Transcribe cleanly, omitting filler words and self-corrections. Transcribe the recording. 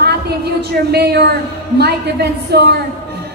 Ating future Mayor Mike Defensor.